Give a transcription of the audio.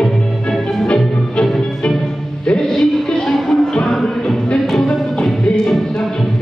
Decís que soy culpable de toda tu tristeza.